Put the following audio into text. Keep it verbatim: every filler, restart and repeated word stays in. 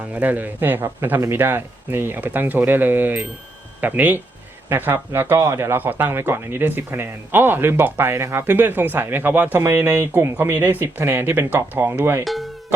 ไว้ได้เลยนี่ครับมันทำแบบนี้ได้นี่เอาไปตั้งโชว์ได้เลย แบบนี้ นะครับแล้วก็เดี๋ยวเราขอตั้งไว้ก่อนอันนี้ได้ สิบ คะแนนอ้อลืมบอกไปนะครับเพื่อนๆสงสัยไหมครับว่าทำไมในกลุ่มเขามีได้ สิบ คะแนนที่เป็นกรอบทองด้วย